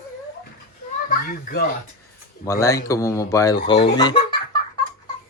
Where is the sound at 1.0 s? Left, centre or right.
Left.